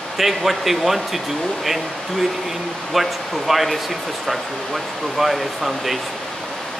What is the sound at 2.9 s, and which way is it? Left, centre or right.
A man's voice, centre.